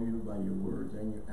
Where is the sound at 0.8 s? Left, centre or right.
Right.